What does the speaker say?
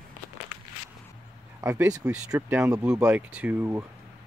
I've basically stripped down the Bluebike to